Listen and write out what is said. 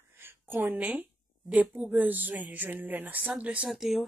Konnen, depi w bezwen jwenn lè nan sant de sante yo.